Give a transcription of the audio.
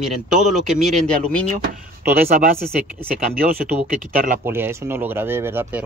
Miren, todo lo que miren de aluminio, toda esa base se cambió, se tuvo que quitar la polea. Eso no lo grabé, ¿verdad? Pero